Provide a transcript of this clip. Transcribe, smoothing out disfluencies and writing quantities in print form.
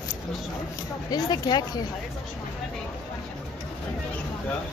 This is the Kirche.